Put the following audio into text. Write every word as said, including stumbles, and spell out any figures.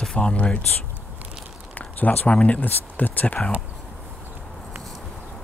To form roots. So that's why we nip this, the tip out.